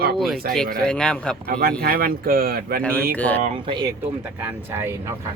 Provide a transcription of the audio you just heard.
ยเค้กสวยงามครับ วันคล้ายวันเกิดวันนี้ของพระเอกตุ้มตะการชัยเนาะค่ะ